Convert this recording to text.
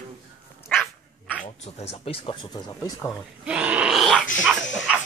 No, co to je za pejska, co to je za pejska?